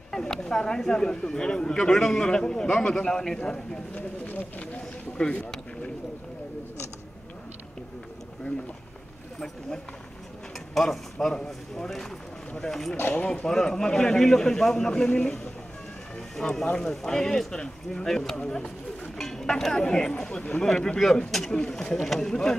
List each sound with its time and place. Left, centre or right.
0.1 s speech: centre
3.9 s speech: left
4.7 s speech: left
10.7 s speech: centre
13.0 s speech: left
13.3 s speech: centre
16.3 s speech: centre